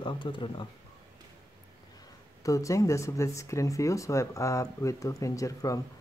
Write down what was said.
Auto turn off. To change the split screen view, swipe up with two finger from